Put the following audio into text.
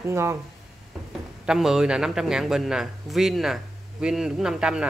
Cũng ngon. 110 nè, 500 ngàn bình nè, Vin nè, Vin cũng 500 nè.